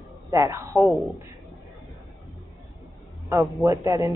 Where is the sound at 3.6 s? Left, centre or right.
Centre.